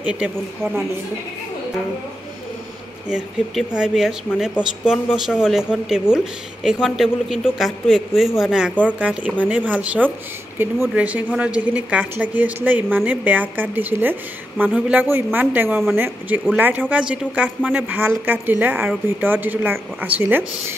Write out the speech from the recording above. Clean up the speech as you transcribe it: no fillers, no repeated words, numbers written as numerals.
এই টেবুলখন আনিলোঁ। 55 ইয়াৰ্ছ, মানে 55 বছৰ হ'ল এইখন টেবুল। এইখন টেবুল কিন্তু কাঠটো একোৱেই হোৱা নাই, আগৰ কাঠ ইমানেই ভাল চাওক। কিন্তু মোৰ ড্ৰেছিংখনত যিখিনি কাঠ লাগি আছিলে, ইমানেই বেয়া কাঠ দিছিলে। মানুহবিলাকো ইমান টেঙৰ, মানে যি ওলাই থকা যিটো কাঠ মানে ভাল কাঠ দিলে আৰু ভিতৰত যিটো আছিলে।